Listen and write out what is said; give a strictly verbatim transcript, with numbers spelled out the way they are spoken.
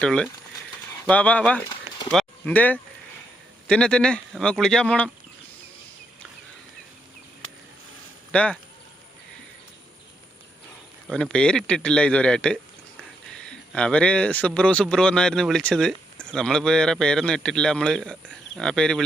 ഉള്ളു. വാ വാ വാ വാ. എന്തേ? തിന്നെ തിന്നെ, നമ്മ കുളിക്കാൻ പോണം. ഡാ, അവന് പേരിട്ടിട്ടില്ല ഇതുവരെയായിട്ട്. അവർ സുബ്രു സുബ്രു എന്നായിരുന്നു വിളിച്ചത്. നമ്മൾ വേറെ പേരൊന്നും ഇട്ടിട്ടില്ല. നമ്മൾ ആ പേര് വിളി.